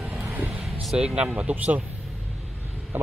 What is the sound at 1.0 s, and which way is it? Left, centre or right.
Speech, centre.